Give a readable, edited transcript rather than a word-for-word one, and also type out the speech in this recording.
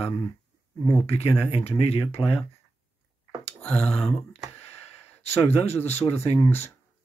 More beginner, intermediate player. So those are the sort of things.